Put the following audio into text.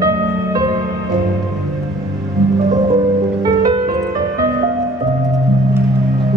(no speech)